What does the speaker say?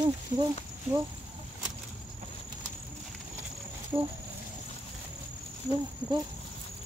Go, go, go. Go. Go, go.